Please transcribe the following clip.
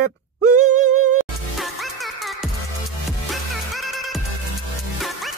Woo!